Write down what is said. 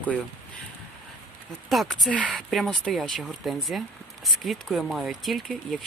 Так, це прямостояча гортензія. З квіткою маю тільки, якщо.